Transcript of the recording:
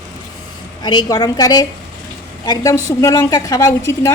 আর এই গরমকালে একদম শুকনো লঙ্কা খাওয়া উচিত নয়।